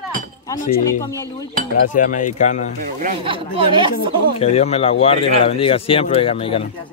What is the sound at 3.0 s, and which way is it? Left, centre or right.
Speech, centre.